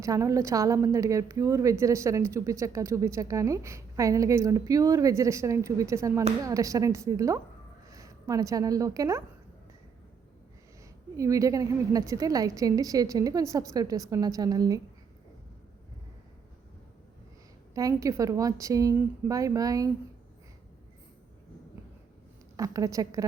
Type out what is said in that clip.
ఛానల్లో చాలామంది అడిగారు pure veg restaurant చూపించక్క చూపించక్క అని. ఫైనల్గా ఇదిగోండి pure veg restaurant చూపించేసాను మన రెస్టారెంట్ సిటీలో మన ఛానల్లో, ఓకేనా? ఈ వీడియో కనుక మీకు నచ్చితే లైక్ చేయండి, షేర్ చేయండి, కొంచెం సబ్స్క్రైబ్ చేసుకోండి నా ఛానల్ని. Thank you for watching. Bye bye. అక్కడ చక్కెర.